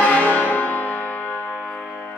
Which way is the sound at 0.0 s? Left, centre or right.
Left.